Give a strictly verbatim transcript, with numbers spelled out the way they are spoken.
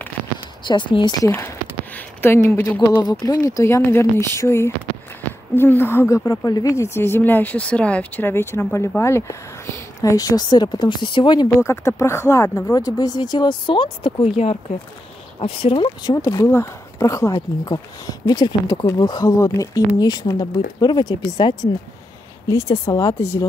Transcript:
Сейчас мне, если кто-нибудь в голову клюнет, то я, наверное, еще и немного прополю. Видите, земля еще сырая. Вчера вечером поливали, а еще сыро, потому что сегодня было как-то прохладно. Вроде бы и светило солнце такое яркое, а все равно почему-то было прохладненько. Ветер прям такой был холодный. И мне еще надо будет вырвать обязательно листья салата зеленого.